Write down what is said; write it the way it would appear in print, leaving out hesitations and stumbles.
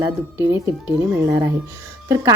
दुपटीने तिपटीने मिळणार आहे. तर काय?